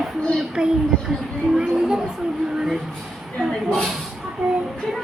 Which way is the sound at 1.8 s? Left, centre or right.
Centre.